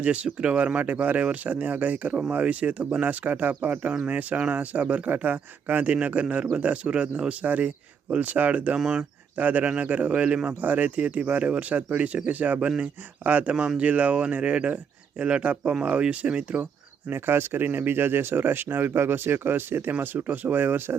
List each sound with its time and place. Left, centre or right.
0.0 s speech: right
8.8 s speech: centre
9.4 s speech: right
12.5 s speech: right
13.2 s speech: right
13.5 s speech: right
17.1 s speech: right
19.9 s speech: right